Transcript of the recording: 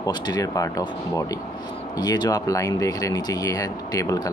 Posterior part of body. ये जो आप लाइन देख रहे हैं नीचे, ये है टेबल का।